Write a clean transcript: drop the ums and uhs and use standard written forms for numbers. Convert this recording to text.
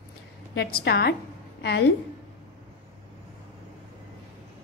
Let's start. L.